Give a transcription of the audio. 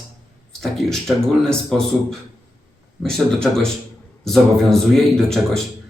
W taki szczególny sposób, myślę, do czegoś zobowiązuje i do czegoś